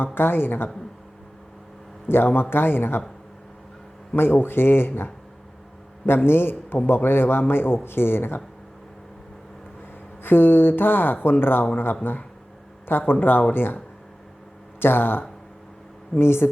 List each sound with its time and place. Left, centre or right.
0.0 s speech: left
2.0 s speech: left
4.1 s speech: left
6.2 s speech: left
10.2 s speech: left
12.9 s speech: left
14.8 s speech: left